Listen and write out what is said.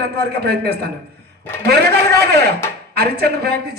వరకే ప్రయత్నిస్తాను. బుర్రకథ కాదు, హరిశ్చంద్ర ప్రాక్టీస్.